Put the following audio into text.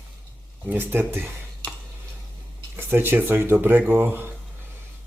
Niestety. Chcecie coś dobrego,